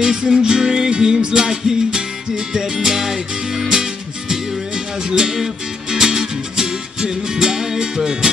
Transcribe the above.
Chasing dreams like he did that night. His spirit has left, he's taken flight, but.